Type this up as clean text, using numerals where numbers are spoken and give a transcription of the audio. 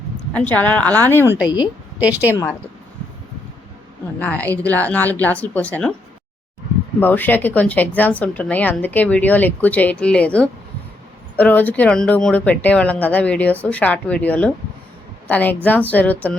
అని చాలా అలానే ఉంటాయి, టేస్ట్ ఏం మారదు. 4 గ్లాసులు పోసాను. భవిష్యకి కొంచెం ఎగ్జామ్స్ ఉంటున్నాయి, అందుకే వీడియోలు ఎక్కువ చేయట్లేదు. రోజుకి 2-3 పెట్టేవాళ్ళం కదా వీడియోస్, షార్ట్ వీడియోలు. తన ఎగ్జామ్స్ జరుగుతున్నాయి.